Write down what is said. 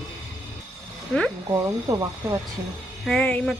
গরম তো, মাখতে পারছি না। হ্যাঁ, এই।